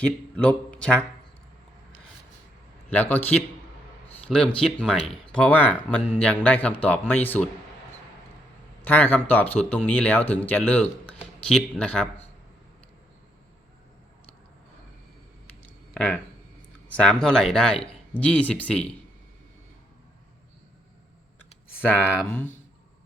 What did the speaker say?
คิดลบชัก แล้วก็คิด เริ่มคิดใหม่ เพราะว่ามันยังได้คำตอบไม่สุด ถ้าคำตอบสุดตรงนี้แล้วถึงจะเลิกคิดนะครับ 3เท่าไหร่ได้ 24 3